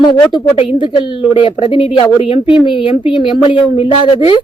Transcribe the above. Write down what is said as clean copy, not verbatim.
ஓட்டு போட்ட இந்துக்களுடைய பிரதிநிதியா ஒரு எம்பியும் எம்எல்ஏவும் இல்லாதது.